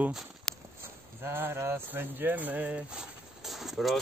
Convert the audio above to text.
Zaraz będziemy.